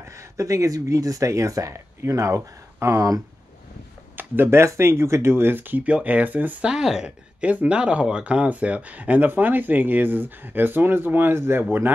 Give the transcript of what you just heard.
The thing is, you need to stay inside. You know, the best thing you could do is keep your ass inside. It's not a hard concept. And the funny thing is as soon as the ones that were not